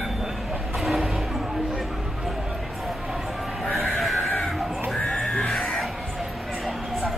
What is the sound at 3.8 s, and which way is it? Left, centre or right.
Neigh, centre.